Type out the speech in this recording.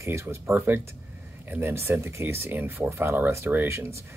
Case was perfect, and then sent the case in for final restorations.